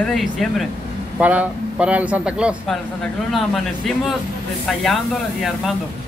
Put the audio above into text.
De diciembre. Para el Santa Claus. Para el Santa Claus nos amanecimos detallándolas y armando.